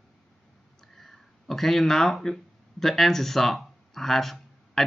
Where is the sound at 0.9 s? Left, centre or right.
Centre.